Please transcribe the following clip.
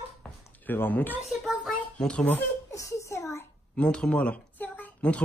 Fais voir, montre. Non, c'est pas vrai. Montre-moi. Si, si, c'est vrai. Montre-moi alors. C'est vrai. Montre.